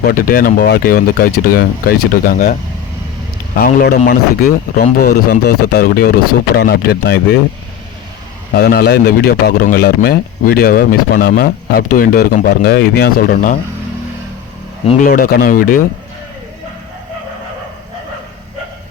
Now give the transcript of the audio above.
பட்டுட்டே நம்ம வாழ்க்கையை வந்து கழிச்சிட்டு இருக்காங்க. அவங்களோட மனசுக்கு ரொம்ப ஒரு சந்தோஷத்தை தரக்கூடிய ஒரு சூப்பரான அப்டேட் தான் இது. அதனால் இந்த வீடியோ பார்க்குறவங்க எல்லாருமே வீடியோவை மிஸ் பண்ணாமல் up to end வரைக்கும் பாருங்கள். இது ஏன் சொல்கிறேன்னா, உங்களோட கனவு வீடு.